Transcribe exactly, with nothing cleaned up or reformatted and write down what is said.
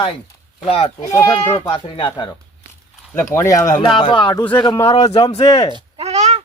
પેલા ટોટો છે ને થોડો પાથરી નાખારો એટલે પાણી આવે. એટલે આ તો આડું છે કે મારો જમ છે? કાકા.